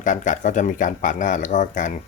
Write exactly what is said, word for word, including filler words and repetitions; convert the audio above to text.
การกัดก็จะมีการปาดหน้าแล้วก็การ